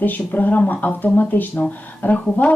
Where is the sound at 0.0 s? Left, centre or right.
Left.